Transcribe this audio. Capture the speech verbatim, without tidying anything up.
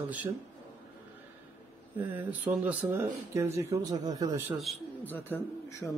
Çalışın. Ee, sonrasına gelecek olursak arkadaşlar, zaten şu an.